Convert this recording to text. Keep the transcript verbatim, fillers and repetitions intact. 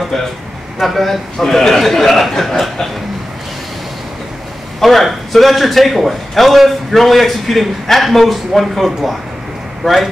Not bad. Not bad? Okay. All right, so that's your takeaway. Elif, you're only executing at most one code block, right?